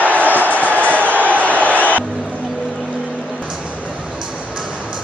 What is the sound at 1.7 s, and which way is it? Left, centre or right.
Music, left.